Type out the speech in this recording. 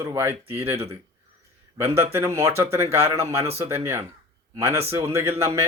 ശത്രുവായി തീരരുത്. ബന്ധത്തിനും മോക്ഷത്തിനും കാരണം മനസ്സ് തന്നെയാണ്. മനസ്സ് ഒന്നുകിൽ നമ്മെ